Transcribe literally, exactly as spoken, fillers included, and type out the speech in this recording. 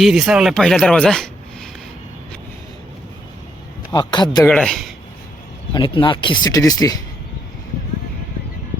ही दिसायला लागलाय पहिला दरवाजा. अख्खा दगड आहे आणि इथनं अख्खी सिटी दिसते.